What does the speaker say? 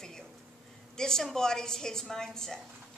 For you. This embodies his mindset.